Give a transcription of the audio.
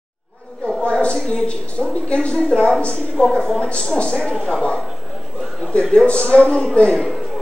Mas o que ocorre é o seguinte, são pequenos entraves que de qualquer forma desconcentram o trabalho. Entendeu? Se eu não tenho